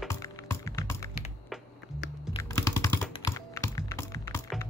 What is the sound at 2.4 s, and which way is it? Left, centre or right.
Computer keyboard, centre.